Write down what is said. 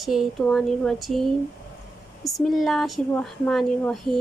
Shaitanir Rajeem. Bismillahirrahmanirrahim.